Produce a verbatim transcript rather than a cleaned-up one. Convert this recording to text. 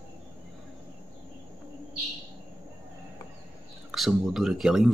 Essa moldura aqui, ela